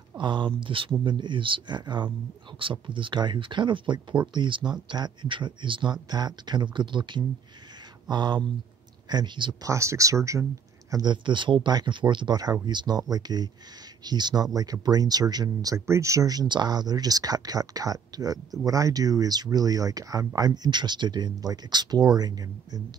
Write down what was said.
This woman is hooks up with this guy who's kind of like portly, is not that kind of good looking, and he's a plastic surgeon. And this whole back and forth about how he's not like a brain surgeon. It's like brain surgeons, they're just cut, cut, cut. What I do is really like I'm interested in like exploring and